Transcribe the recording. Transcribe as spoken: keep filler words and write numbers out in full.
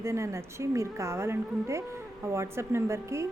ఏదైనా నచ్చి మీరు కావాలనుకుంటే ఆ వాట్సాప్ నెంబర్కి.